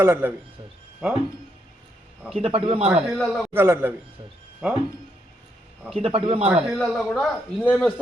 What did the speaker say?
కలర్లు అవి. కింద పట్టి కూడా మారాలి. పట్టీలలో కలర్లు అవి. కింద పట్టి కూడా మారాలి. పట్టీలలో కూడా ఇల్లు ఏమేస్తారు?